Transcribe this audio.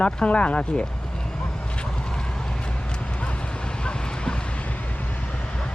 น็อตข้างล่างอะพี่